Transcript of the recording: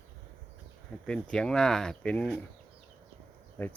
ให้เป็นเถียงนาเป็น